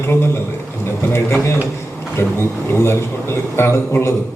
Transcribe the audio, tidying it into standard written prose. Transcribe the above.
ഒന്നല്ല, അത് എന്റെ അപ്പനായിട്ട് തന്നെയാണ്. രണ്ട് മൂന്നാല് ഷോട്ടിൽ ആണ് ഉള്ളത്.